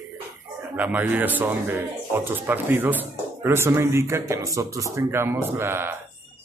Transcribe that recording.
La mayoría son de otros partidos, pero eso no indica que nosotros tengamos la